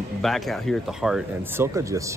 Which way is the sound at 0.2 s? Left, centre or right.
Centre.